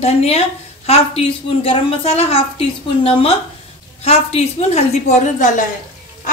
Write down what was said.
धनिया, half tea spoon गरम मसाला, half tea spoon नमक, हाफ टी स्पून हल्दी पाउडर डाला है।